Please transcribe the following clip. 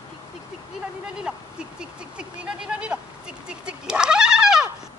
Tik, tik, tik, lilo, lilo, lilo. Tik, tik, tik, tik, lilo, lilo, lilo. Tik, tik, tik, ja!